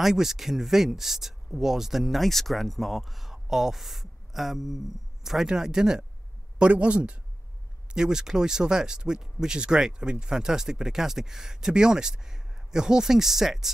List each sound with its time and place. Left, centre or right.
0.0 s speech: centre